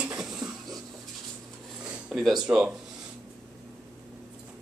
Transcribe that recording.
I need that straw.